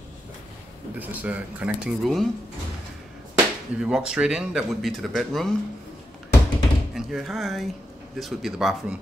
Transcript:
This is a connecting room. If you walk straight in, that would be to the bedroom. And here, hi, this would be the bathroom.